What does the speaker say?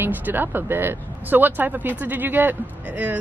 Changed it up a bit. So what type of pizza did you get? It is.